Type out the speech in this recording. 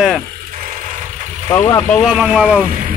पौआ पौआ मंगवाओ।